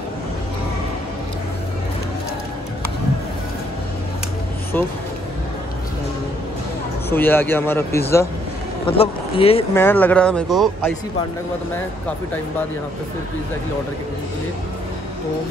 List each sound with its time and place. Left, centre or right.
4.7 s speech: centre
7.1 s speech: centre
8.8 s speech: centre
9.8 s speech: centre